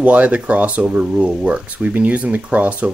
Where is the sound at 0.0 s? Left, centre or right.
Right.